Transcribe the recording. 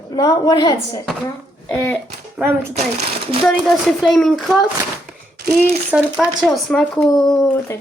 No, Warheadsy. No. Mamy tutaj Doritosy Flaming Hot i sorpacze o smaku tego.